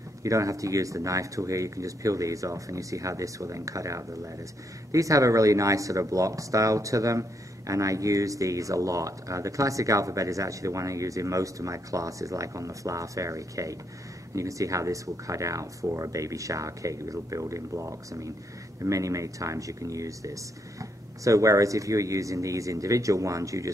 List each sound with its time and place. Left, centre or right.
0.2 s speech: right